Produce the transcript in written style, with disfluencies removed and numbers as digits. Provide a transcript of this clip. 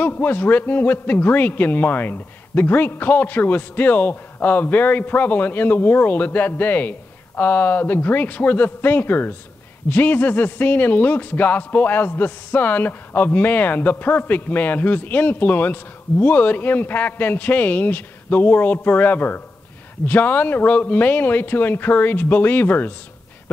Luke was written with the Greek in mind. The Greek culture was still very prevalent in the world at that day. The Greeks were the thinkers. Jesus is seen in Luke's gospel as the Son of Man, the perfect man whose influence would impact and change the world forever. John wrote mainly to encourage believers.